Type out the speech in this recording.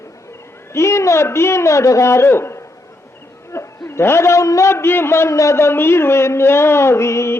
ပျင်းတာ ပျင်းတာ ဒကာတို့။ ဒါတောင် နတ်ပြည်မှာ နတ်သမီးတွေများသည်။